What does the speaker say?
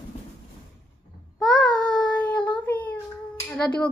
Bye! I love you. Daddy will